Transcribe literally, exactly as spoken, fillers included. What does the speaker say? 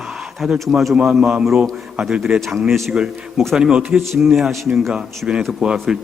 다들 조마조마한 마음으로 아들들의 장례식을 목사님이 어떻게 집례하시는가 주변에서 보았을.